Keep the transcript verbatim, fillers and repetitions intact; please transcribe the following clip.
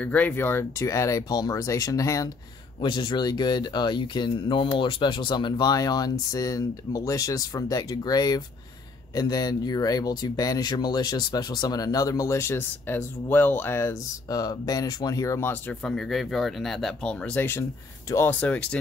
Graveyard to add a Polymerization to hand, which is really good. Uh, you can normal or special summon Vion, send Malicious from deck to grave, and then you're able to banish your Malicious, special summon another Malicious, as well as uh, banish one hero monster from your graveyard and add that Polymerization to also extend.